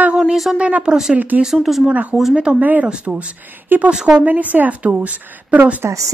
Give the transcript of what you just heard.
Αγωνίζονται να προσελκύσουν τους μοναχούς με το μέρος τους, υποσχόμενοι σε αυτούς προστασία.